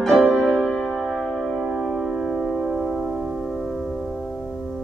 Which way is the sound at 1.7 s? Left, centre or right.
Centre.